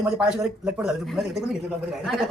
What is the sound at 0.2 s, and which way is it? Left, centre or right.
A man's voice, centre.